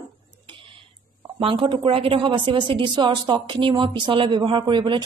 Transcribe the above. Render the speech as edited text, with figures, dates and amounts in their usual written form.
মাংস টুকুৰাকেইডোখৰ বাচি বাচি দিছোঁ আৰু ষ্টকখিনি মই পিছলৈ ব্যৱহাৰ কৰিবলৈ।